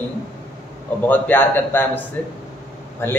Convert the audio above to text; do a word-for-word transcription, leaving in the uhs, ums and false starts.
हूँ और बहुत प्यार करता है मुझसे। भले।